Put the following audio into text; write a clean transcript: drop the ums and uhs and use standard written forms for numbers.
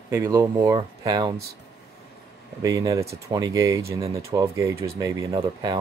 Maybe a little more pounds, being that it's a 20 gauge, and then the 12 gauge was maybe another pound.